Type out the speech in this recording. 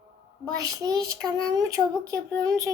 Başlayış kanalımı çabuk yapıyorum çünkü.